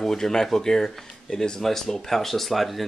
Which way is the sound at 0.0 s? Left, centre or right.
Centre.